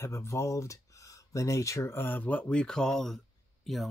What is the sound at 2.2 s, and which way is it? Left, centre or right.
Speech, left.